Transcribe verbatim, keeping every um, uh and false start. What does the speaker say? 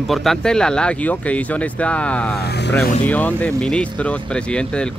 Importante el alagio que hizo en esta reunión de ministros, presidente del